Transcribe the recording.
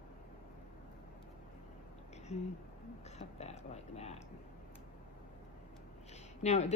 Okay, cut that like that. Now,